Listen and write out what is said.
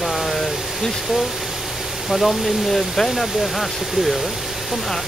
Frisco, maar dan in bijna de Haagse kleuren van